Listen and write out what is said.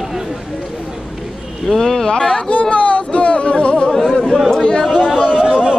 Mayegun must go. Mayegun must go.